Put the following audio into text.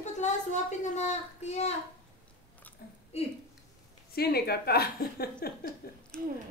Cepetlah suapin sama Tia. Ih. Sini kakak.